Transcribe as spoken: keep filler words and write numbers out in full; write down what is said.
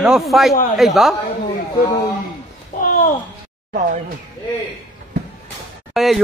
နော် five eightပါ။ ကိုထုံးကြီး ပါ ပါဘူး။ အဲ။